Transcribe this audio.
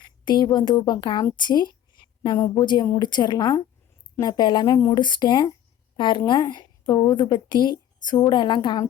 தீபம் தூபம் காமிச்சு நம்ம பூஜையை முடிச்சிடலாம். நான் இப்போ எல்லாமே முடிச்சிட்டேன் பாருங்கள். இப்போ ஊதுபத்தி சூடெல்லாம்.